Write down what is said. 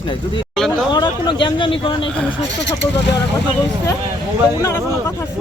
যদি ওরা কোনো জ্ঞানজানি করে না, এখানে সুস্থ সফলভাবে ওরা কথা বলছে, তো ওনারা কোনো কথা।